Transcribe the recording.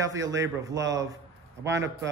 Definitely a labor of love. I wound up